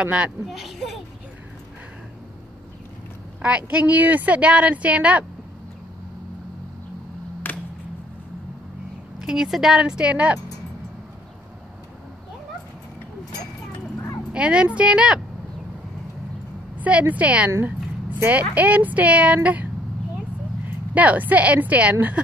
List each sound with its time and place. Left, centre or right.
0.0 s speech: centre
0.5 s speech: centre
3.4 s speech: centre
7.5 s music: left
9.2 s speech: centre
14.3 s speech: centre
16.8 s speech: centre
18.5 s a woman's voice: centre